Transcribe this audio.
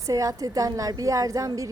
Seyahat edenler bir yerden bir